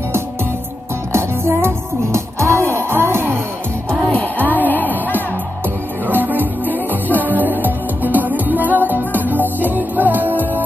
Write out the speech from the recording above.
Text me, oh yeah, oh yeah, oh yeah, oh yeah. You're every picture.